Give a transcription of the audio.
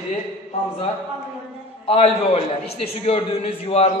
Hamza? Alveoller. İşte şu gördüğünüz yuvarlak.